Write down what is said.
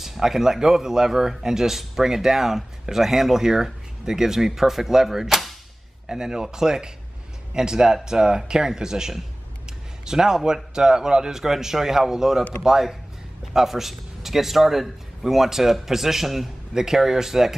I can let go of the lever and just bring it down. There's a handle here that gives me perfect leverage, and then it'll click into that carrying position. So now what I'll do is go ahead and show you how we'll load up the bike. To get started, we want to position the carrier so that